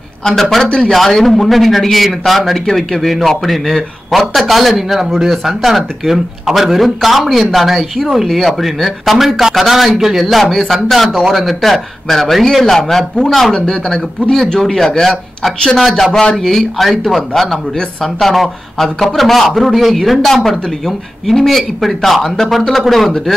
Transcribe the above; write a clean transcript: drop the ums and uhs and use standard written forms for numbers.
அந்த படத்தில் யாரேனும் முன்னணி நடிகையை தான் நடிக்க வைக்க வேண்டும் அப்படின்னு ஒத்த கால நின்ன நம்மளுடைய சந்தானத்துக்கு அவர் வெறும் காமெடியன் தானே, ஹீரோ இல்லையே அப்படின்னு தமிழ் கதாநாயகிகள் எல்லாமே சந்தானத்தை ஓரங்கட்ட வேற வழியே இல்லாம பூனாவிலிருந்து தனக்கு புதிய ஜோடியாக அக்ஷனா ஜவாரியை அழைத்து வந்தார் நம்மளுடைய சந்தானம். அதுக்கப்புறமா அவருடைய இரண்டாம் படத்திலையும் இனிமே இப்படித்தான் அந்த படத்துல கூட வந்துட்டு.